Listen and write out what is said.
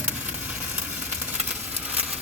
(no speech)